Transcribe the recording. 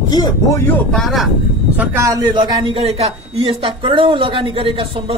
के हो यो पारा? सरकारले लगानी गरेका यी यस्ता करोडौं लगानी गरेका।